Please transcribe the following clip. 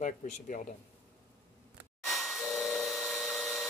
Back, we should be all done.